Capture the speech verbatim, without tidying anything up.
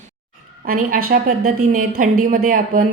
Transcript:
आणि अशा पद्धतीने थंडीमध्ये आपण.